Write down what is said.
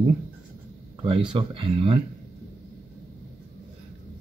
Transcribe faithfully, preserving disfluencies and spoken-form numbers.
Twice of N one.